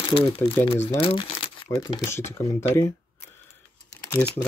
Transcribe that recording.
Что это, я не знаю, поэтому пишите комментарии. Если